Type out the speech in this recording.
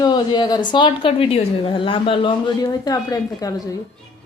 જોયા કરે, shortcut video જોઈએ, લાંબા લોંગ વિડીયો હોય તો આપણે એમ થાય કે હાલો જોઈએ.